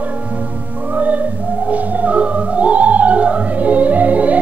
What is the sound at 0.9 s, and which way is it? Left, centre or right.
Music, right.